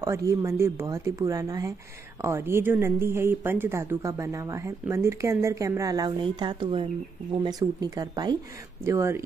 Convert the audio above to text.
और ये मंदिर बहुत ही पुराना है। और ये जो नंदी है ये पंचधातु का बना हुआ है। मंदिर के अंदर कैमरा अलाउ नहीं था तो वो मैं शूट नहीं कर पाई। जो और।